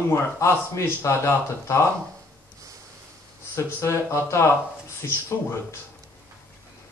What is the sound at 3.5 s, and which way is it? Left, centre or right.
A man's voice, left.